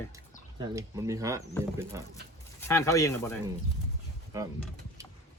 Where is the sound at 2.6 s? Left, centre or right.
Centre.